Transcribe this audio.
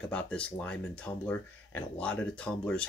About this Lyman tumbler, and a lot of the tumblers.